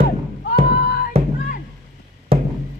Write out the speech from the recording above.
Oi,